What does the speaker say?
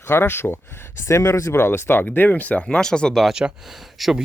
Хорошо, з цим ми розібрались. Так, дивимося. Наша задача, щоб